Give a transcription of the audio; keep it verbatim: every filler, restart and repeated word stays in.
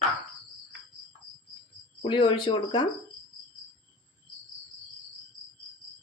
പുളി ഒഴിച്ചു കൊടുക്കാം.